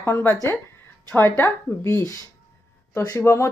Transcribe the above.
এখন বাজে 6:20। তো শিবমও।